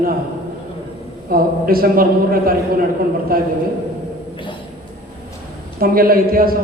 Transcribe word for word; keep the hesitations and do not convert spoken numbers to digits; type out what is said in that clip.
December ಮೂರನೇ ತಾರೀಕು ನಡ್ಕೊಂಡು ಬರ್ತಾ ಇದ್ದೀವಿ. ನಮಗೆಲ್ಲ ಇತಿಹಾಸ.